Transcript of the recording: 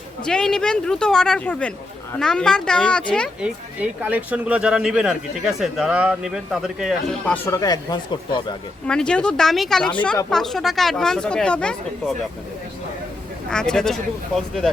যেই নেবেন দ্রুত অর্ডার করবেন, নাম্বার দেওয়া আছে। এই কালেকশনগুলো যারা নেবেন আর কি, ঠিক আছে, যারা নেবেন তাদেরকে আসলে 500 টাকা অ্যাডভান্স করতে হবে আগে। মানে যেহেতু দামি কালেকশন, 500 টাকা অ্যাডভান্স করতে হবে। করতে হবে আপনাদের। আচ্ছা। এটাতে শুধু ফলস দিয়ে।